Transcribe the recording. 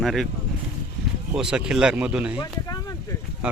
अरे कोसा खिल्लारमधून आहे.